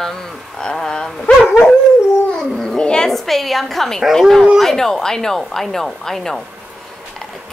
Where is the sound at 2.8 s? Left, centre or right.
Centre.